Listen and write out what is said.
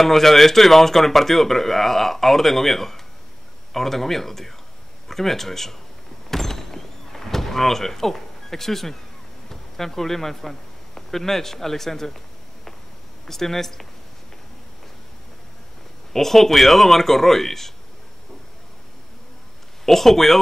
Ya de esto y vamos con el partido, pero ahora tengo miedo. Ahora tengo miedo, tío. ¿Por qué me ha hecho eso? No lo sé. Oh, excuse me. Kein Problem, mein Freund. Good match, Alexander. Bis demnächst. Ojo, cuidado, Marco Reus. Ojo, cuidado.